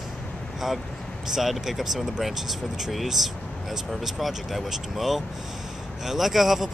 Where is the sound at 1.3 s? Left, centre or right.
Centre.